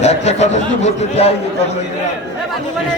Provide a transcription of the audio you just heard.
একটা কথা শুধু বলতে চাই, যে কথাটা।